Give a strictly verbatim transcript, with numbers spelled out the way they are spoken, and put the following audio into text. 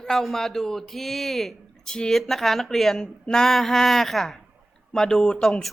เรามาดูที่ชีตนะคะ นักเรียนหน้า ห้า ค่ะ มาดูตรง